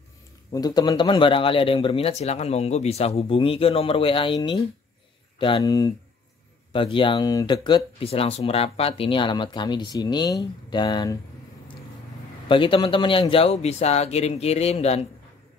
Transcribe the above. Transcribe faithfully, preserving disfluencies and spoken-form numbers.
Untuk teman-teman barangkali ada yang berminat, silakan monggo bisa hubungi ke nomor W A ini. Dan bagi yang deket bisa langsung merapat, ini alamat kami di sini. Dan bagi teman-teman yang jauh bisa kirim-kirim dan